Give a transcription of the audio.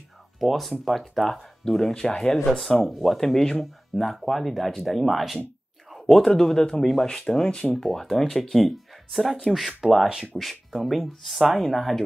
possa impactar durante a realização ou até mesmo na qualidade da imagem. Outra dúvida também bastante importante é que, será que os plásticos também saem na